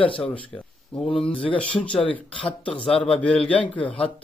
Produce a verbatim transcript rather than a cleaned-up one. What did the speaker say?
Urushgan. O'g'lim yuziga shunchalik qattiq zarba berilganku, hatto.